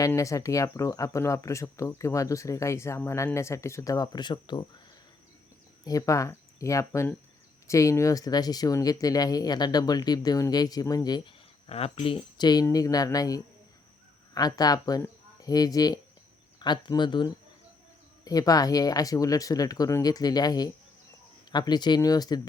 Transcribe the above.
आणण्यासाठी आपण वापरू शकतो किंवा दुसरे काही सामान आणण्यासाठी सुद्धा वापरू शकतो. हे पहा, हे आपण चैन व्यवस्थित अशी शिवून घेतलेली आहे. याला डबल टीप देऊन घ्यायची, म्हणजे आपली चैन निघणार नाही. आता आपण हे जे आतमधून हे पहा, हे असे उलटसुलट करून घेतलेले आहे. आपली चैन व्यवस्थित.